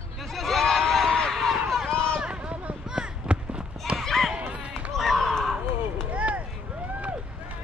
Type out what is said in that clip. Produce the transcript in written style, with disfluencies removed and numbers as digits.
Yes, yes, yes, yes.